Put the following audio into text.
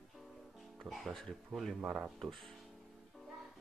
12.500.